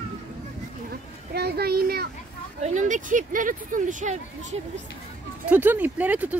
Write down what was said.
Birazdan yine Önündeki ipleri tutun, düşebilirsin. Tutun iplere tutun.